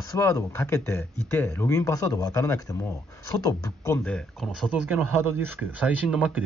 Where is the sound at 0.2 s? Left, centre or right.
Centre.